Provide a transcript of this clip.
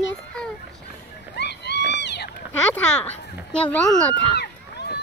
Nie stać. Tata, nie wolno tak.